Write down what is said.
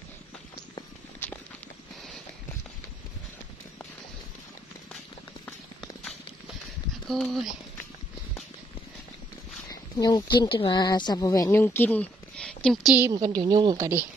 ໂອ້ຍ ຍຸງກິນຈົນວ່າສະບໍ່ແມ່ນຍຸງກິນ ຈິ້ມໆກັນຢູ່ຍຸງກະດີ.